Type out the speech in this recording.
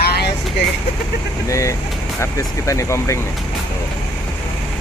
Ini artis kita nih, Komering nih. Tuh.